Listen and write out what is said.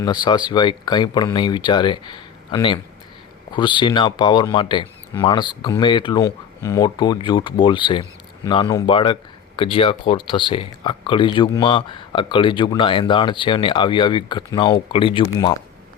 નશા સિવાય કંઈ પણ નહીં વિચારે અને ખુરશીના પાવર માટે માણસ ગમે એટલું મોટું જૂઠ બોલશે. નાનું બાળક કજિયાખોર થશે. આ કળિયુગમાં, આ કળિયુગના એંધાણ છે અને આવી આવી ઘટનાઓ કળિયુગમાં.